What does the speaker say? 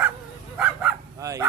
Aí.